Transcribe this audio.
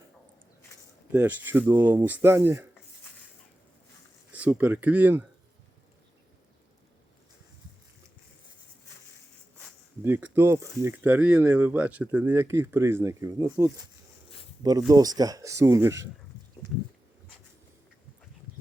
Теж в чудовому стані. Суперквін. Біктоп, нектарини, ви бачите, ніяких признаків. Ну тут бордовська суміш.